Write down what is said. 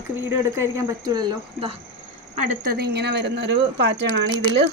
Video എടുക്കാതിരിക്കാൻ പറ്റൂലല്ലോ. ഇതാ അടുത്തത് ഇങ്ങനെ വരുന്നൊരു പാറ്റേൺ ആണ്. ഇതിൽ.